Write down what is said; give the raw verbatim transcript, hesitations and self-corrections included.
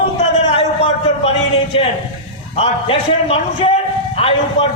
তাদের আয় উপার্জন বাড়িয়ে নিয়েছেন, আর দেশের মানুষের আয় উপার্জন।